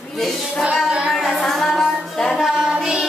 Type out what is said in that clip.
विश्वकर्मण समवर्तनादि।